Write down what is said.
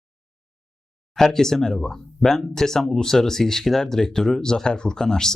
Herkese merhaba. Ben TESAM Uluslararası İlişkiler Direktörü Zafer Furkan Arslan.